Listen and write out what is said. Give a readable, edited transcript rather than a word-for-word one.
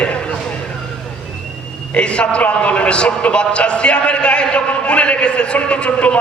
এই ছাত্র আন্দোলনের ছোট্ট বাচ্চা সিয়ামের গায়ে যখন গুলি লেগেছে, ছোট্ট ছোট্ট।